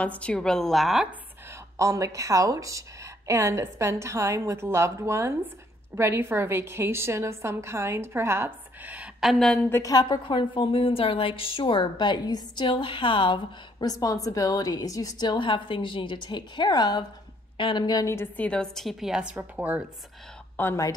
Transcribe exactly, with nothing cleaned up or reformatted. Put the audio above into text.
Wants to relax on the couch and spend time with loved ones, ready for a vacation of some kind, perhaps. And then the Capricorn full moons are like, sure, but you still have responsibilities. You still have things you need to take care of. And I'm gonna need to see those T P S reports on my